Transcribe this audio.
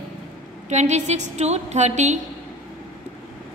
26 to 30.